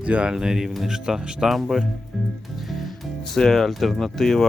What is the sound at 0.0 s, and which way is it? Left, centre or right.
Speech, right.